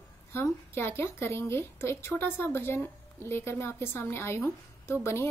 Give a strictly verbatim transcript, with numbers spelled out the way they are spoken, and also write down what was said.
हम क्या क्या करेंगे। तो एक छोटा सा भजन लेकर मैं आपके सामने आई हूँ, तो बनिए।